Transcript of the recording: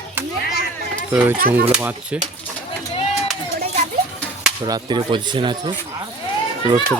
তো ওই চোঙগুলো বাঁধছে। তো রাত্রিরে পজিশন আছে, রোড শো।